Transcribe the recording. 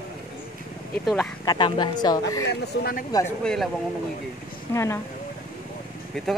Itulah kata Mbah So. Tapi lek nesunan iku gak suwe lek wong ngono iki. Ngono. Beda.